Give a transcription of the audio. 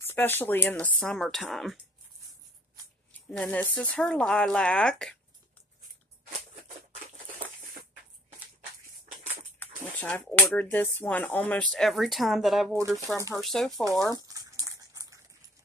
Especially in the summertime. And then this is her lilac, which I've ordered this one almost every time that I've ordered from her so far.